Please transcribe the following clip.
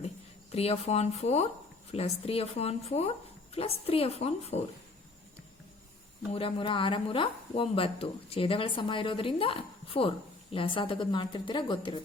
3 upon 4 plus 3 upon 4 plus 3 upon 4. ಮೂರ ಮೂರ ಆರ ಮೂರ ಒಂಬತ್ತು. ಛೇದಗಳ ಸಮ ಇರೋದ್ರಿಂದ ಫೋರ್. ಲಸ ತೆಗೆದು ಮಾಡ್ತಿರ್ತೀರ, ಗೊತ್ತಿರುತ್ತೆ.